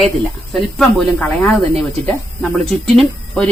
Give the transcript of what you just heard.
കളയത്തില്ല, സ്വല്പം പോലും കളയാതെ തന്നെ വെച്ചിട്ട് നമ്മൾ ചുറ്റിനും